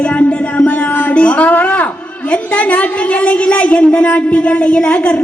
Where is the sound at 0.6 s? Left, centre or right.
Left.